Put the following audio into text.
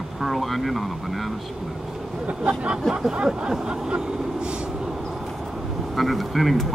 A pearl onion on a banana split. Under the thinning